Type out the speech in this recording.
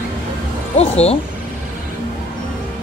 Ojo.